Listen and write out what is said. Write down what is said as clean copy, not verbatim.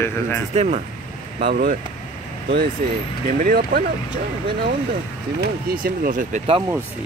El sistema. Va, brother. Entonces, bienvenido a Pana, chao, buena onda. Simón, aquí siempre nos respetamos.